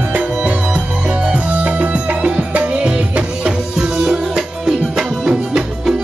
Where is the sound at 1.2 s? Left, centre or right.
Right.